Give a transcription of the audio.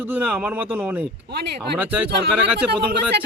শুধু না, আমার মতন অনেক। আমরা চাই সরকারের কাছে প্রথম কথা হচ্ছে।